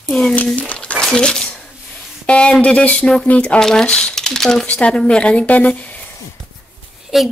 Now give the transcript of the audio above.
En dit. En dit is nog niet alles. Boven staat nog meer. En ik ben